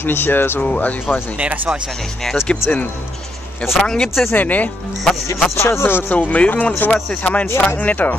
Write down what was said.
Nicht so, also ich weiß nicht. Nee, das weiß ich ja nicht, ne? Das gibt's in Franken gibt's das nicht, ne? Was schon so Möwen und sowas, das haben wir in Franken nicht da.